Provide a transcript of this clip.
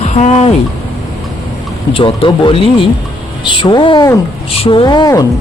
হায়, যত বলি শোন শোন।